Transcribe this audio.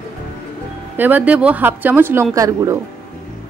এবার দেব হাফ চামচ লঙ্কার গুঁড়ো।